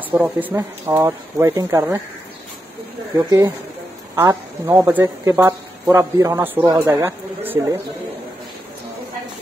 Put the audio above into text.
Passport office में और waiting कर रहे हैं क्योंकि 8-9 बजे के बाद पूरा भीड़ होना शुरू हो जाएगा, इसीलिए।